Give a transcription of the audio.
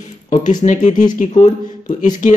और किसने की थी इसकी खोज? तो इसकी